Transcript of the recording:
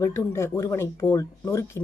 வெட்டுண்ட ஒருவனைப் போல் நொறுக்கி.